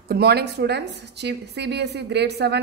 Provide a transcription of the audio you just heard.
Good morning students. CBSE grade 7.